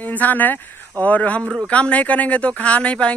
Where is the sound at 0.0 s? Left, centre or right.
Left.